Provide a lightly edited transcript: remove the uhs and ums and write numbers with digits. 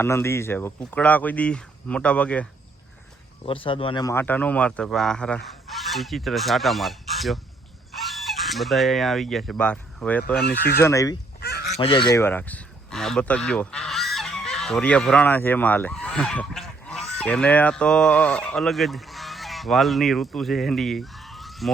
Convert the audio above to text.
આનંદ એ છે. હવે કુકડા કોઈ દી મોટા ભાગે વરસાદમાં ને એમાં આટા ન મારતા, પણ આ હારા વિચિત્ર છે, આટા મારે. જો, બધા અહીંયા આવી ગયા છે બહાર. હવે એ તો એમની સિઝન આવી, મજા જ આવ્યા રાખશે. અને આ બતક જો, ધોરિયા ભરાણા છે એમાં હાલે. એને આ તો અલગ જ વાલની ઋતુ છે એની.